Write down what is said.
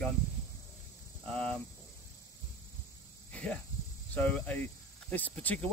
Gun. Yeah, so this particular